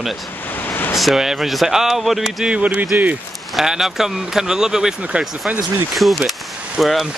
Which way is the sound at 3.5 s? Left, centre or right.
Centre.